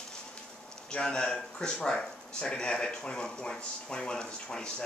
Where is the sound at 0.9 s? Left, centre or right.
Centre.